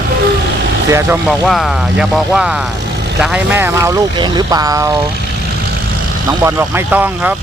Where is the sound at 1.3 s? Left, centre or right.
Centre.